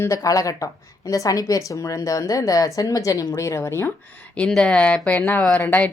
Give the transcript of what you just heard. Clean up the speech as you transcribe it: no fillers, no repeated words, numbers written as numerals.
இந்த காலகட்டம், இந்த சனி பெயர்ச்சி இந்த வந்து இந்த சென்மஜனி முடிகிற வரையும், இந்த இப்போ என்ன.